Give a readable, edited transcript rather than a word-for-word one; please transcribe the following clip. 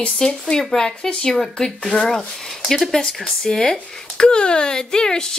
You sit for your breakfast. You're a good girl. You're the best girl. Sit. Good. There she